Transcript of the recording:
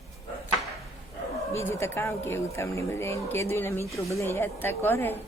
બીજું તો કામ કેવું તમને બધા એને કેદુના મિત્રો બધા યાદ તા કરે.